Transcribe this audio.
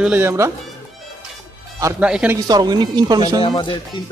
চলে যাই আমরা। আর না, এখানে কিছু আর ইনফরমেশন আমাদের।